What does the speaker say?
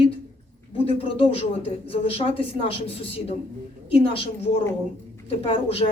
Буде продовжувати залишатись нашим сусідом і нашим ворогом тепер уже.